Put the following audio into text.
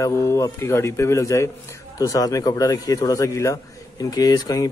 वो आपकी गाड़ी पे भी लग जाए तो साथ में कपड़ा रखिए थोड़ा सा गीला, इन केस कहीं।